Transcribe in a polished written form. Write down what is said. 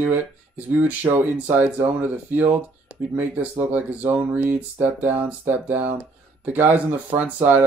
Do it is we would show inside zone of the field. We'd make this look like a zone read, step down, step down. The guys on the front side.